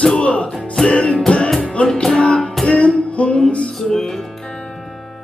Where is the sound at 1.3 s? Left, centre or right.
Left.